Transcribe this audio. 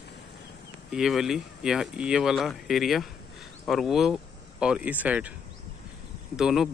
ये वाली, या ये वाला एरिया और वो और इस साइड दोनों।